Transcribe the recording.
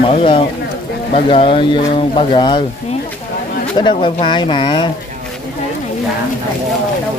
Mở ra 3G 3G. Cái đó wifi mà.